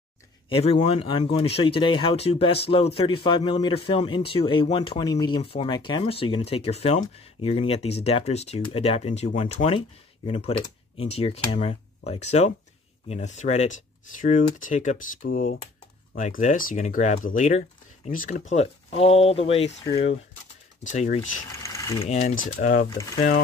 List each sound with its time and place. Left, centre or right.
0.5 s speech: left
21.6 s mechanisms: centre
22.0 s speech: left
22.9 s speech: centre